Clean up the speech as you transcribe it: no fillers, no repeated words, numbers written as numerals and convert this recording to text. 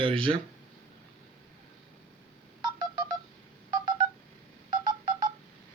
Arayacağım.